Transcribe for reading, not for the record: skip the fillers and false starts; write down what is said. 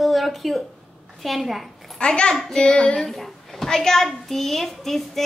A little cute fanny pack. I got this. I got these.